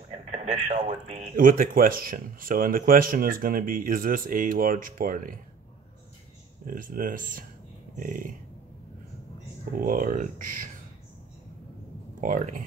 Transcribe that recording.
And conditional would be? With the question. So, and the question is going to be, is this a large party? Is this a large party?